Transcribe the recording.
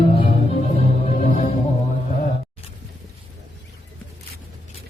(no speech)